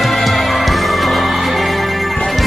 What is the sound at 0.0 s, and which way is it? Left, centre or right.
Music, centre.